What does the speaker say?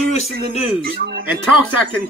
Lewis in the news and talks I can.